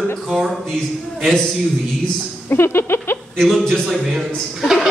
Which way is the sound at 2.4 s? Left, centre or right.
Left.